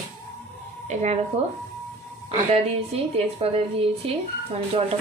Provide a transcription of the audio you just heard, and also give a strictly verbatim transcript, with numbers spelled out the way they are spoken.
এখানে দেখো আদা দিয়েছি, তেজপাতা দিয়েছি, মানে জলটা।